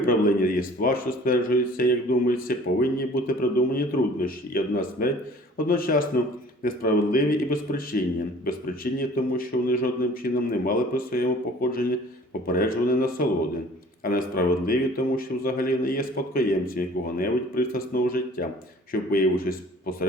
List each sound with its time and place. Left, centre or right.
0.0 s a man's voice: left